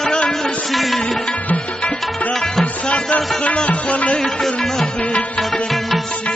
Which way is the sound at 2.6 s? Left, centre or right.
Left.